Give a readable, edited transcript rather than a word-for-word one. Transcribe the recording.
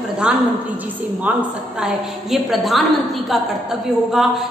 प्रधानमंत्री जी से मांग सकता है। ये प्रधानमंत्री का कर्तव्य होगा।